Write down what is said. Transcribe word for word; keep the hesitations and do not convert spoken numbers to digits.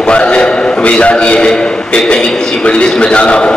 है। मिजाज ये है कि कहीं किसी मजलिस में जाना हो।